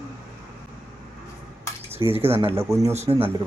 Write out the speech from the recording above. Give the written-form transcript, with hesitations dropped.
ശ്രീജയ്ക്ക് തന്നെയല്ല, കുഞ്ഞൂസിനും നല്ലൊരു.